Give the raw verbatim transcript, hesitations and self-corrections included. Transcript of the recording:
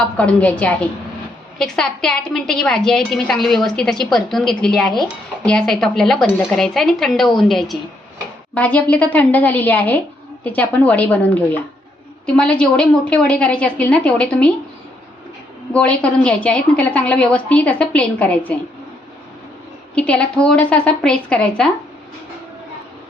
वाफ काढून घ्यायची आहे. एक सात ते आठ मिनटं ही भाजी आहे ती मी चांगली व्यवस्थित अशी परतून घेतलेली आहे. गॅस आहे तो आपल्याला बंद करायचा आणि थंड होऊन द्यायची. भाजी आपली आता थंड झालेली आहे, त्याचे आपण वडे बनवून घेऊया. तुम्हाला जेवढे मोठे वडे करायचे असतील ना तेवढे तुम्ही गोळे करून घ्यायचे आहेत आणि त्याला चांगलं व्यवस्थित असं प्लेन करायचं आहे की त्याला थोडंसं असा प्रेस करायचा.